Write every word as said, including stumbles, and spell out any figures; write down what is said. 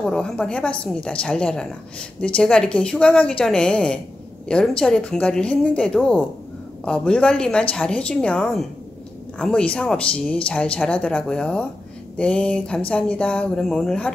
한번 해봤습니다. 잘 자라나. 근데 제가 이렇게 휴가 가기 전에 여름철에 분갈이를 했는데도 어, 물 관리만 잘 해주면 아무 이상 없이 잘 자라더라고요. 네, 감사합니다. 그럼 오늘 하루.